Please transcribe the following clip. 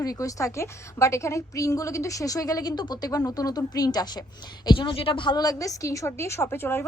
Request থাকে, but এখানে প্রিন্টগুলো কিন্তু শেষ হয়ে গেলে কিন্তু প্রত্যেকবার নতুন নতুন প্রিন্ট আসে। এই জন্য যেটা ভালো লাগবে স্ক্রিনশট দিয়ে শপে চলে আসবেন।